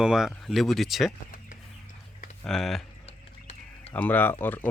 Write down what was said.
মামা লেবু দিচ্ছে। আমরা ওর।